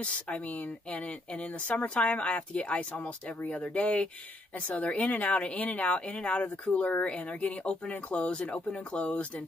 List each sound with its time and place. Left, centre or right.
0.0 s speech: left